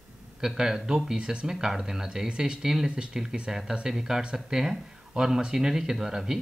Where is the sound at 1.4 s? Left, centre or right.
Centre.